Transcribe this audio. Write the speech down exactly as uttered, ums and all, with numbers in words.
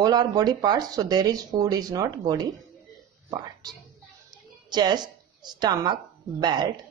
All are body parts, so there is food is not body parts. Chest, stomach, belt,